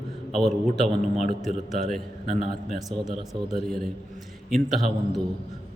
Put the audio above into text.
ಅವರು ಊಟವನ್ನು ಮಾಡುತ್ತಿರುತ್ತಾರೆ. ನನ್ನ ಆತ್ಮೀಯ ಸಹೋದರ ಸಹೋದರಿಯರೇ, ಇಂತಹ ಒಂದು.